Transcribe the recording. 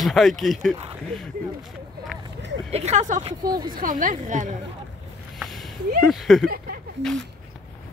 Mikey. Ik ga ze achtervolgens gaan wegrennen.